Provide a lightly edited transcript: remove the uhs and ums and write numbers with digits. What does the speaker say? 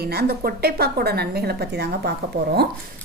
இந்த கொட்டைப்பாக்கோட நன்மைகளை பற்றி தாங்க பார்க்க போகிறோம்.